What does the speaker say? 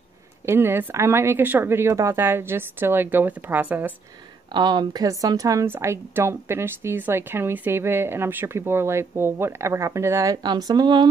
In this, I might make a short video about that just to like go with the process. Because sometimes I don't finish these, like, can we save it? And I'm sure people are like, well, whatever happened to that? Some of them